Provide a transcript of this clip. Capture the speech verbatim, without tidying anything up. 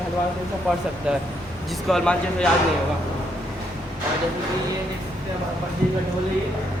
हनुमान चालीसा पढ़ सकता है, जिसको हनुमान चालीसा याद नहीं होगा। और जैसे कि ये देख सकते हैं, हमारा मंदिर का ढोल है ये।